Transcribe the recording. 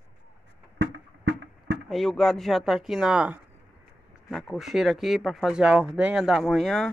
Aí o gado já tá aqui na cocheira aqui para fazer a ordenha da manhã.